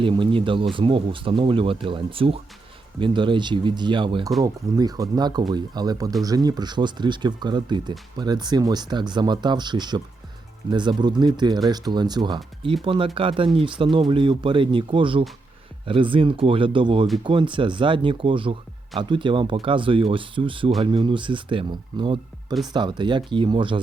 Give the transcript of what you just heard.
Мені дало змогу встановлювати ланцюг. Він, до речі, від Яви. Крок в них однаковий, але по довжині прийшлось трішки вкоротити. Перед цим ось так замотавши, щоб не забруднити решту ланцюга. І по накатаній встановлюю передній кожух, резинку оглядового віконця, задній кожух. А тут я вам показую ось цю всю гальмівну систему. Ну от представте, як її можна